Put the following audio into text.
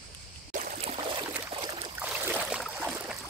(no speech)